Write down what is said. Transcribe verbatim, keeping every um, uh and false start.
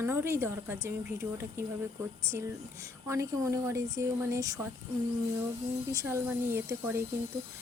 জানারই দরকার যে আমি ভিডিওটা কীভাবে করছি। অনেকে মনে করে যে মানে শর্ট বিশাল মানে ইয়েতে করে, কিন্তু।